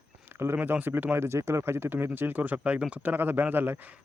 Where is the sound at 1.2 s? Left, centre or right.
Right.